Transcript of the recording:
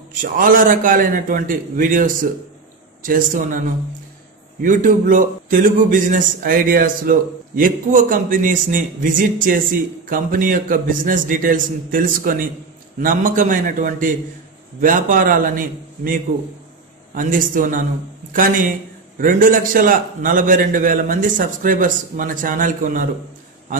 చాలా రకాలైనటువంటి వీడియోస్ చేస్తూ ఉన్నాను. యూట్యూబ్లో తెలుగు బిజినెస్ ఐడియాస్లో ఎక్కువ కంపెనీస్ని విజిట్ చేసి కంపెనీ యొక్క బిజినెస్ డీటెయిల్స్ని తెలుసుకొని నమ్మకమైనటువంటి వ్యాపారాలని మీకు అందిస్తున్నాను. కానీ 2,42,000 మంది సబ్స్క్రైబర్స్ మన ఛానల్కి ఉన్నారు.